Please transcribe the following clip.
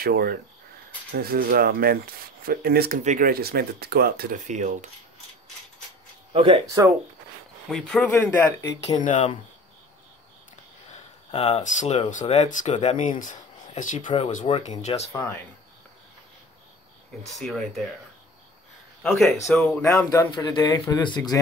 Short. This is meant, in this configuration, it's meant to go out to the field. Okay, so we've proven that it can slew, so that's good. That means SGPro is working just fine. You can see right there. Okay, so now I'm done for today for this example.